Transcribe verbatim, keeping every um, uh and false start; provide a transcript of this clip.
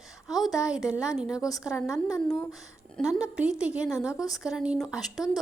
ಹೌದಾ, ಇದೆಲ್ಲ ನಿನಗೋಸ್ಕರ, ನನ್ನನ್ನು ನನ್ನ ಪ್ರೀತಿಗೆ ನನಗೋಸ್ಕರ ನೀನು ಅಷ್ಟೊಂದು.